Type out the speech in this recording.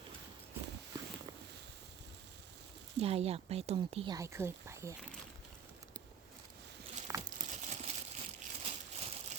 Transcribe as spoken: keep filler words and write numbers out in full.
ยายอยากไปตรงที่ยายเคยไปอะ